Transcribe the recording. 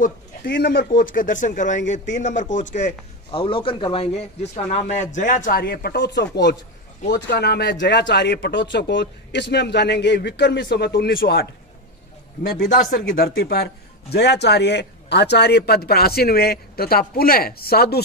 3 number coach के दर्शन करवाएंगे, 3 number coach के अवलोकन करवाएंगे, जिसका नाम है जयाचार्य पटोत्सव कोच। कोच का नाम है जयाचार्य पटोत्सव कोच। इसमें हम जानेंगे विक्रमी संवत 1908 में बीदासर की धरती पर जयाचार्य आचार्य पद पर आसीन हुए तथा पुनः साधु।